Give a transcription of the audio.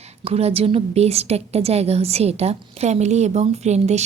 ঘোরার জন্য বেস্ট একটা জায়গা হচ্ছে এটা। ফ্যামিলি এবং ফ্রেন্ডদের।